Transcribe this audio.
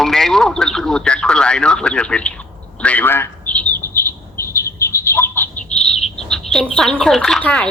งใดบ่เพิ่นรู้จักคนหลายเนาะเพิ่นก็เป็น ได้มา เป็นฝันโค้งสุดท้าย